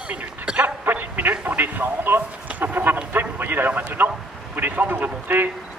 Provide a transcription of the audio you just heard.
Minutes, 4 petites minutes pour descendre ou pour remonter, vous le voyez d'ailleurs maintenant, pour descendre ou remonter.